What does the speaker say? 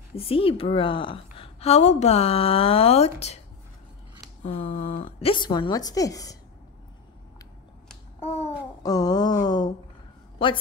Zebra. How about this one? What's this? O. Oh. What's